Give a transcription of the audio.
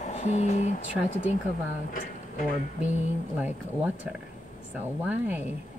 He tried to think about or being like water. So why?